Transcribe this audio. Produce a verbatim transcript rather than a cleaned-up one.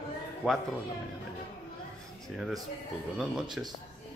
cuatro de la mañana ya. Señores, pues buenas noches.